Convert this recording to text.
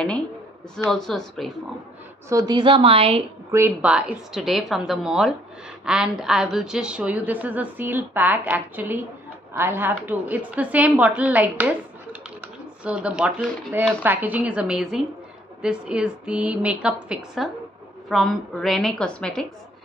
Renee. This is also a spray form. So these are my great buys today from the mall, and I will just show you. This is a sealed pack actually. I'll have to, it's the same bottle like this. So the bottle, their packaging is amazing. This is the makeup fixer from Renee Cosmetics.